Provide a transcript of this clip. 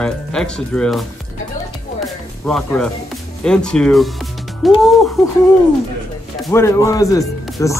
All right, Excadrill, Rockruff, into, woo-hoo-hoo. What was this? The